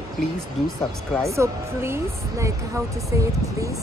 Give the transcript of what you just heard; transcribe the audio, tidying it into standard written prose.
Please do subscribe. So please, like how to say it, please.